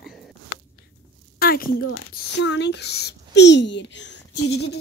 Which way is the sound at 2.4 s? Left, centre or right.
Left.